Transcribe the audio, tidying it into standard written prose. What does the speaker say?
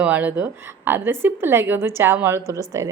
ಮಾಡೋದು. ಆದರೆ ಸಿಂಪಲ್ಲಾಗಿ ಒಂದು ಚಹಾ ಮಾಡೋದು ತೋರಿಸ್ತಾ ಇದೆ.